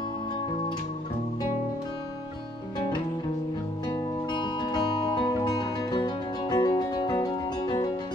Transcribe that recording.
(no speech)